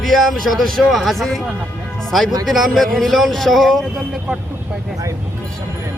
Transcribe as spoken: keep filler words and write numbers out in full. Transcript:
প্রিসিডিয়াম সদস্য হাজী সাইফুদ্দিন আহমেদ মিলন সহ।